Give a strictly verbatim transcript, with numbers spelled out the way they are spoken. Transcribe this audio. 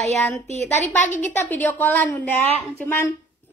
Yanti. Tadi pagi kita video callan, Bunda. Cuman.